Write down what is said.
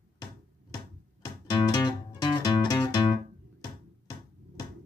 (no speech)